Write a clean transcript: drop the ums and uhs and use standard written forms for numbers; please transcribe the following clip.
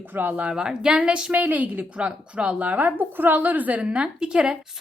Kurallar var. Genleşme ile ilgili kurallar var. Bu kurallar üzerinden bir kere